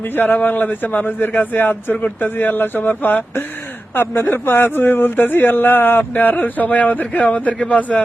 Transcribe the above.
আমি সারা বাংলাদেশের মানুষদের কাছে হাত জোড় করতেছি আল্লাহ, সবার পা আপনাদের পা ছুঁয়ে বলতেছি আল্লাহ, আপনি আর সবাই আমাদেরকে বাঁচান।